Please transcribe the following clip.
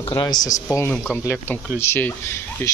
Крайсе с полным комплектом ключей.